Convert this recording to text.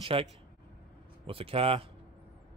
Handshake with the car.